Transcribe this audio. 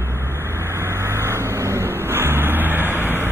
(no speech)